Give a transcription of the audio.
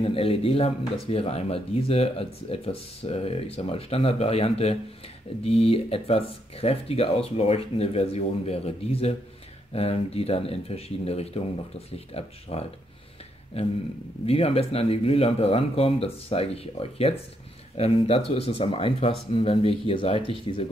LED-Lampen. Das wäre einmal diese als etwas, ich sag mal, Standardvariante. Die etwas kräftiger ausleuchtende Version wäre diese, die dann in verschiedene Richtungen noch das Licht abstrahlt. Wie wir am besten an die Glühlampe rankommen, das zeige ich euch jetzt. Dazu ist es am einfachsten, wenn wir hier seitlich diese